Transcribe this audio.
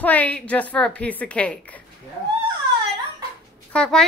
Plate just for a piece of cake. Yeah. What? Clark, why